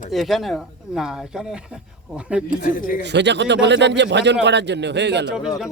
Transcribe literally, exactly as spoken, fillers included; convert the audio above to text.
এখানে না, এখানে অনেক কিছু। সোজা কথা বলে দেন যে ভজন করার জন্য হয়ে গেল।